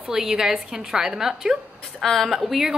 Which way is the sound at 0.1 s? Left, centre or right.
Centre.